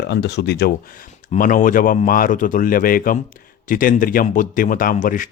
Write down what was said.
અંત સુધી જવો. મનોજવમ મારુતતુલ્ય વેગમ જીતેન્દ્રિયમ બુદ્ધિમતામ વરિષ્ઠ.